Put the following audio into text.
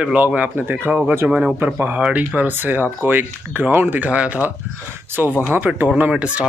Blog में आपने देखा होगा जो मैंने ऊपर पहाड़ी पर से आपको एक ग्राउंड दिखाया था, सो वहाँ पे टूर्नामेंट स्टार्ट।